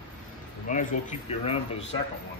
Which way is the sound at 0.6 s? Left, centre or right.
Left.